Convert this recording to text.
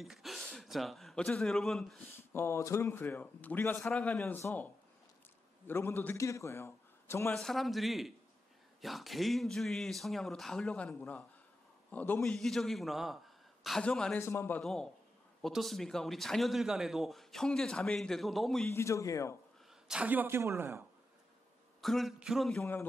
자, 어쨌든 여러분, 저는 그래요. 우리가 살아가면서 여러분도 느낄 거예요. 정말 사람들이 야, 개인주의 성향으로 다 흘러가는구나. 너무 이기적이구나. 가정 안에서만 봐도 어떻습니까? 우리 자녀들 간에도 형제 자매인데도 너무 이기적이에요. 자기밖에 몰라요. 그런 경향.